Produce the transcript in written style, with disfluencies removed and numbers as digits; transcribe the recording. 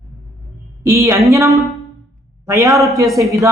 ఈ అంజనం తయారు చేసే విధానం.